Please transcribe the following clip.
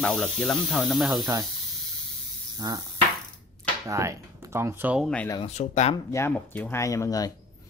Bạo lực dữ lắm thôi nó mới hư thôi. Đó. Rồi con số này là con số 8, giá 1,2 triệu nha mọi người.